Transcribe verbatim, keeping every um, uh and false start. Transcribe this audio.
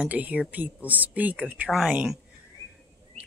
To hear people speak of trying.